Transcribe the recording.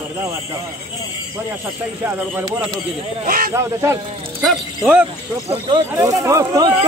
बरं, या 87,000 रुपयाला गोरा ठोक दिले. जाऊ दे, चल.